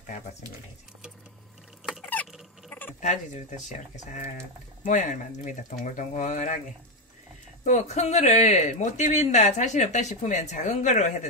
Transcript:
다 벗습니다. 이제 다지주듯이 이렇게 싹 모양을 만듭니다. 동글동글하게. 또 큰 거를 못 비빈다 자신 없다 싶으면 작은 거로 해도.